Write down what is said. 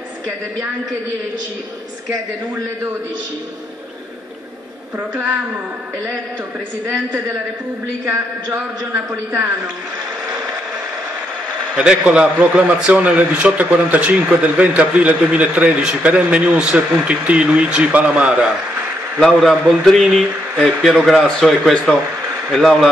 Schede bianche 10, schede nulle 12. Proclamo eletto Presidente della Repubblica Giorgio Napolitano. Ed ecco la proclamazione alle 18:45 del 20 aprile 2013 per mnews.it Luigi Palamara, Laura Boldrini e Piero Grasso, e questo è l'aula.